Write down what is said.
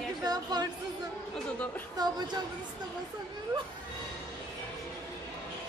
Ben farksızım. O da doğru. Daha bacağımın üstüne basamıyorum.